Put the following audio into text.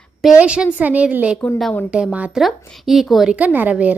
Patience అనేది లేకుండా ఉంటే మాత్రం ఈ కోరిక నెరవేరదు.